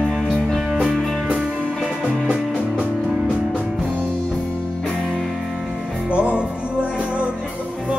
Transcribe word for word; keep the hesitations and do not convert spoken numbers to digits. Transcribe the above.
Walk you out in the